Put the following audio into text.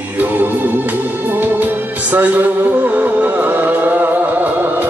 よさよなら。